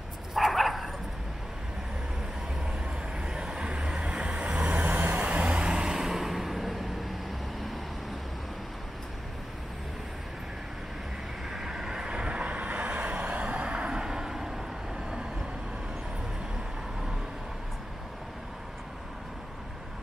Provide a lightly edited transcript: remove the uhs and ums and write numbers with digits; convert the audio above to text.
(no speech)